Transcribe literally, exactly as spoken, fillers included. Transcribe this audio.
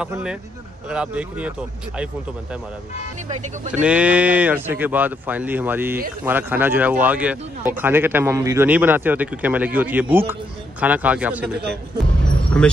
ने अगर आप देख रही हैं तो आईफोन तो बनता है हमारा भी। इतने अरसे के बाद फाइनली हमारी हमारा खाना जो है वो आ गया। और खाने के टाइम हम वीडियो नहीं बनाते होते क्योंकि हमें लगी होती है भूख। खाना खा के आपसे मिलते हैं। हमें।